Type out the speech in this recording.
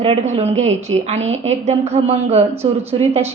भरड घालून घ्यायची आणि एकदम खमंग चुरचुरीत अशी.